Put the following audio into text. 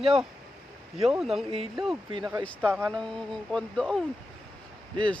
Nyo. Yun, ang ilog. Pinaka-istaka ng kwan doon. This.